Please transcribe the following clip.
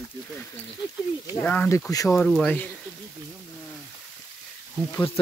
यहाँ देखो कुछ और हुआ है ऊपर।